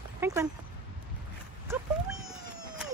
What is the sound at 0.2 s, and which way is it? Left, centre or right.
Speech, centre.